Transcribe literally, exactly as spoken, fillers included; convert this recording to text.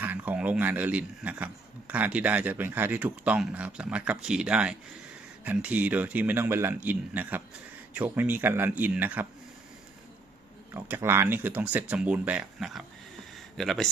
ฐานของโรงงาน Öhlins นะครับ ค่าที่ได้จะเป็นค่าที่ถูกต้องนะครับ สามารถขับขี่ได้ ทันทีโดยที่ไม่ต้องไป run-in นะครับ โช้คไม่มีการ run-in นะครับ ออกจากร้านนี่คือต้องเสร็จสมบูรณ์แบบนะครับ เดี๋ยวเราไป